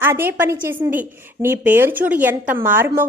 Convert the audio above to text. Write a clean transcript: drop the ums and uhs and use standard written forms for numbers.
అదే పని చేసింది. నీ పేరు చూడు ఎంత మారుమోగుతుందో.